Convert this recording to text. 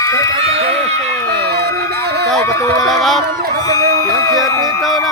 เข้าประตูไปแล้วครับ เสียงเชียร์กรี๊ดเท่า